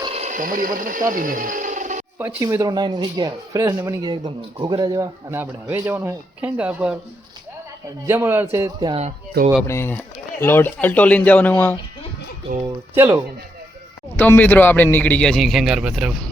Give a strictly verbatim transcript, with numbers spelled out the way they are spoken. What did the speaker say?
તો મળીએ પર તમે ચા પીને. પછી મિત્રો નાઈને થઈ ગયા ફ્રેશ ને બની ગયા એકદમ ઘૂઘરા જેવા અને આપણે હવે જવાનું છે ખેંગા પર, જમણવાર છે ત્યાં. તો આપણે લોડ અલ્ટો લઈને જવાનું. તો ચલો, તો મિત્રો, આપણે નીકળી ગયા છીએ ખેંગાર પર તરફ.